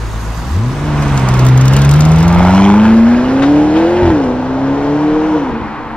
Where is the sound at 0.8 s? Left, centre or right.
Centre.